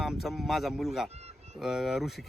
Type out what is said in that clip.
आमचा माझा मुलगा ऋषिकेश.